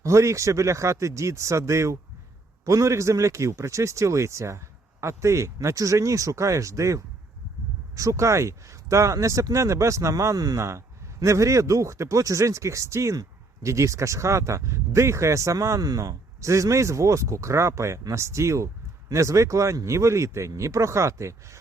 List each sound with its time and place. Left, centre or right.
0.0 s speech: right